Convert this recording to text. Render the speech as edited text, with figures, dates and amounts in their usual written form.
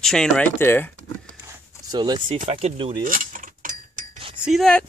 Chain right there. So let's see if I can do this. See that?